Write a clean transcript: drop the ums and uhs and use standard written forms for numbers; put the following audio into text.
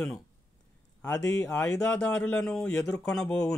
అది ఆయుధధారులను ఎదుర్కొనబోవును.